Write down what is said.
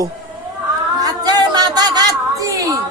মাছের মাথা খাচ্ছি।